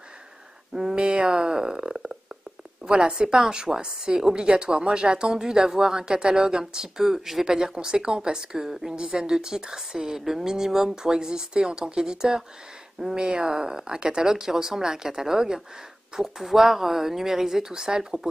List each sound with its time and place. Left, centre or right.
0.7 s a sound: right
2.9 s a woman's voice: right
9.0 s a woman's voice: right
9.3 s speech: centre